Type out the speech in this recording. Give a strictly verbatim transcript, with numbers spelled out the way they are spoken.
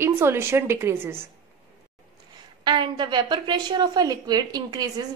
in solution decreases. And the vapor pressure of a liquid increases.